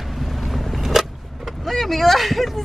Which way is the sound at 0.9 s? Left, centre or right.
Centre.